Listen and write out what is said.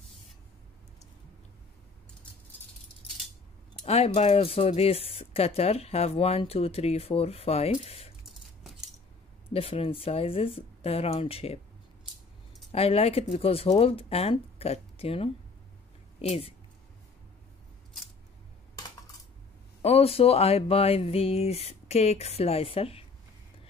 I buy also this cutter, have 1, 2, 3, 4, 5 different sizes, round shape. I like it because hold and cut, you know, easy. Also I buy this cake slicer.